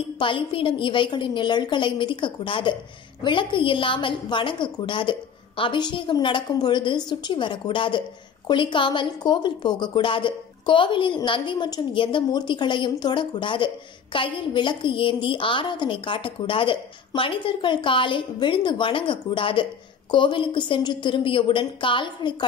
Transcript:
பலிபீடம் இவைகளின் நிழல்களை மிதிக்கக்கூடாது. விளக்கு இல்லாமல் வணங்கக்கூடாது. அபிஷேகம் நடக்கும் பொழுது சுற்றி வரக்கூடாது. குளிக்காமல் கோவில் போகக்கூடாது. கோவிலில் நந்தி மற்றும் எந்த மூர்த்திகளையும் தொடக்கூடாது. கையில் விளக்கு ஏந்தி ஆராதனை காட்டக்கூடாது. மனிதர்கள் காலில் விழுந்து வணங்கக்கூடாது. கோவிலுக்கு சென்று திரும்பியவுடன் கால்களை